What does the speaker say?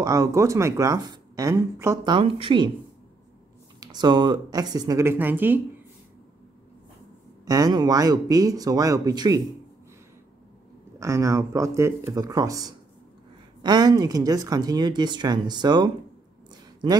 I'll go to my graph and plot down 3. So x is negative 90 and y will be 3. And I'll plot it with a cross. And you can just continue this trend. So the